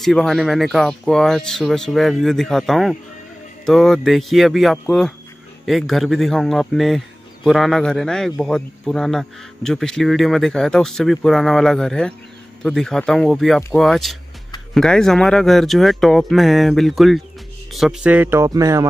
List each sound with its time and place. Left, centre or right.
0.0 s a man's voice: centre